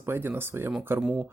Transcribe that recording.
На своєму корму.